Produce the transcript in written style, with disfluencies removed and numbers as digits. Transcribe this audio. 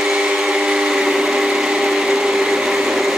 (no speech)